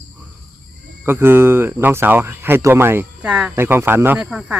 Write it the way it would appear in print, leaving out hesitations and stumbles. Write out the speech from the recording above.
ก็คือน้องสาวให้ตัวใหม่ จ้า ในความฝันเนาะ ในความฝัน